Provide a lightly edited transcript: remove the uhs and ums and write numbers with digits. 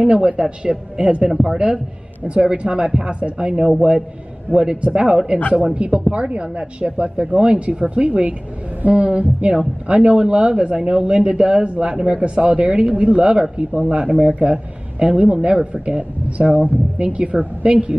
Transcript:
Know what that ship has been a part of, and so every time I pass it, I know what it's about. And so when people party on that ship like they're going to for Fleet Week, you know, I know and love, as I know Linda does, Latin America Solidarity. We love our people in Latin America, and we will never forget. So thank you.